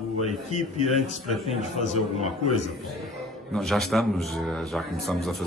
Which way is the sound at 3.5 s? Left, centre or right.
Centre.